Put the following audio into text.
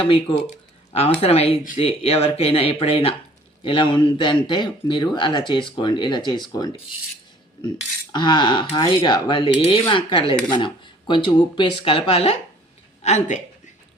మీకు అవసరమైతే ఎవరికైనా ఎప్పుడైనా ఇలా ఉందంటే మీరు అలా చేసుకోండి, ఇలా చేసుకోండి. హాయిగా వాళ్ళు ఏం అక్కర్లేదు, మనం కొంచెం ఉప్పు వేసి కలపాలా అంతే.